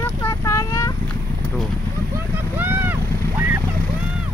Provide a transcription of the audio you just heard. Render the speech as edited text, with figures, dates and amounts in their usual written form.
Keretanya. Tuh.